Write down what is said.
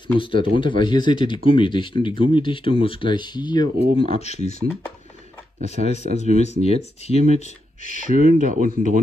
Das muss da drunter, weil hier seht ihr die Gummidichtung. Die Gummidichtung muss gleich hier oben abschließen. Das heißt also, wir müssen jetzt hiermit schön da unten drunter.